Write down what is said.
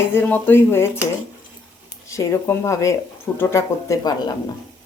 সাইজের মতোই হয়েছে, সেরকমভাবে ফুটোটা করতে পারলাম না।